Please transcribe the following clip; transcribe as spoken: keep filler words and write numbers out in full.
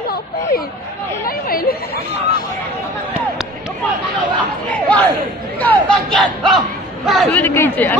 Apa? Main-main. Tu dia kerja.